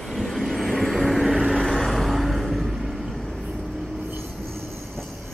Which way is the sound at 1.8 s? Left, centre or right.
Centre.